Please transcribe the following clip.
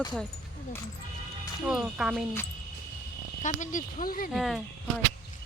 কোথায়? ও কামিনী। কামিনীর ফল হয়? হ্যাঁ হয়।